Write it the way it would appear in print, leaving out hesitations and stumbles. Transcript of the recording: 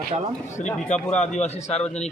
શ્રી ભીખાપુરા આદિવાસી સાર્વજનિક.